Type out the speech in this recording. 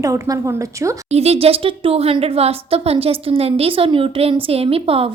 Doubt మనకు ఉండొచ్చు. ఇది జస్ట్ 200 వాట్స్తో పనిచేస్తుందండి. సో న్యూట్రియంట్స్ ఏమీ పోవు.